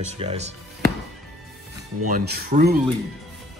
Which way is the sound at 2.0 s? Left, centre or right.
Right.